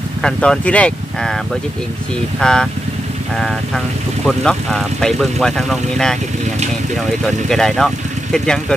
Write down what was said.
ขั้นตอนที่แรก บ่าวจิตเองสิพา ทางทุกคนเนาะ ไปเบิ่งว่าทางน้องมีนาเฮ็ดอีหยังแน่พี่น้องเอ้ย ตอนนี้ก็ได้เนาะ เฮ็ดหยังตอน